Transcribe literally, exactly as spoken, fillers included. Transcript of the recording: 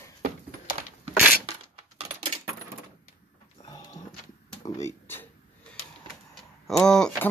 Great. Oh, come.